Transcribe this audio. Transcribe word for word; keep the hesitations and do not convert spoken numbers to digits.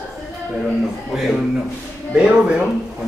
Pero no. Pero no. Veo, veo.